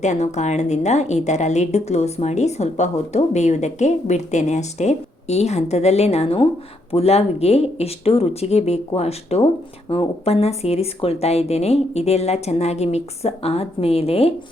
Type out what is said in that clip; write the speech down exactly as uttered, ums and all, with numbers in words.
ಅನ್ನೋ ಕಾರಣದಿಂದ ಈ ಥರ ಲಿಡ್ ಕ್ಲೋಸ್ ಮಾಡಿ ಸ್ವಲ್ಪ ಹೊತ್ತು ಬೇಯೋದಕ್ಕೆ ಬಿಡ್ತೇನೆ ಅಷ್ಟೇ. ಈ ಹಂತದಲ್ಲೇ ನಾನು ಪುಲಾವ್ಗೆ ಎಷ್ಟು ರುಚಿಗೆ ಬೇಕು ಅಷ್ಟು ಉಪ್ಪನ್ನು ಸೇರಿಸ್ಕೊಳ್ತಾ ಇದ್ದೇನೆ. ಇದೆಲ್ಲ ಚೆನ್ನಾಗಿ ಮಿಕ್ಸ್ ಆದಮೇಲೆ.